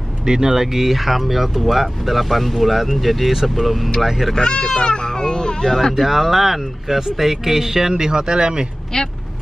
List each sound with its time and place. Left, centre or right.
0.2 s speech: right
4.4 s speech: left
5.9 s speech: centre; by 8.6 s right
8.9 s speech: left